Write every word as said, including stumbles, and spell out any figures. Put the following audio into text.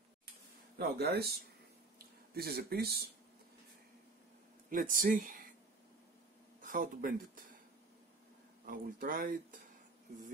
Now guys, this is a piece. Let's see how to bend it. I will try it.